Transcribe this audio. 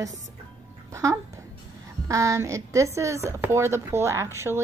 This pump. This is for the pool actually.